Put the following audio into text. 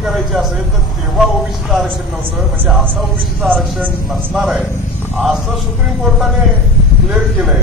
करायची असेल तर तेव्हा ओबीसीचं आरक्षण नव्हतं, म्हणजे आता ओबीसीचं आरक्षण नसणार आहे असं सुप्रीम कोर्टाने क्लिअर केलंय.